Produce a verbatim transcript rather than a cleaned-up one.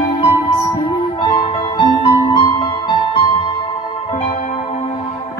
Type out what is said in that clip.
My spirit free.